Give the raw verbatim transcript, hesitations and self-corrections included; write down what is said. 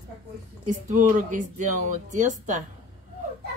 Из творога сделала тесто.